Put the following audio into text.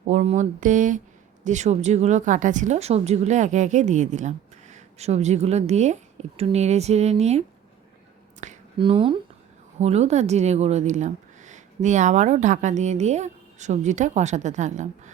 ওর মধ্যে যে সবজিগুলো কাটা ছিল সবজিগুলো একে একে দিয়ে দিলাম। সবজিগুলো দিয়ে একটু নেড়ে চেড়ে নিয়ে নুন, হলুদ আর জিরে গুঁড়ো দিলাম। দিয়ে আবারও ঢাকা দিয়ে দিয়ে সবজিটা কষাতে থাকলাম।